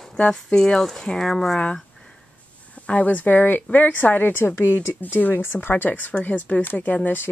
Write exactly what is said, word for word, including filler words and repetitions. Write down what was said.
The field camera. I was very, very excited to be d- doing some projects for his booth again this year.